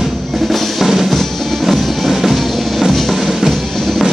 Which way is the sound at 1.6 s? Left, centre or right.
Centre.